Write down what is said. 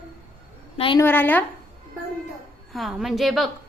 9वर आल्यावर? बंद. हां, म्हणजे बघ.